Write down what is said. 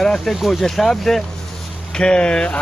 درخت گوجه سبز که.